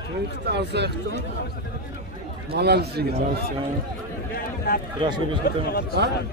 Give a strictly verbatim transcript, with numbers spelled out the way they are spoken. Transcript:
Malal sigir. Kraska besh ketaman. Ha?